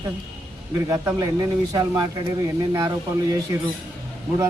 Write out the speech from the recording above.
మీరు గతంలో ఎన్నెన్ని విషయాలు మాట్లాడారు, ఎన్నెన్ని ఆరోపణలు చేసిర్రు. 300.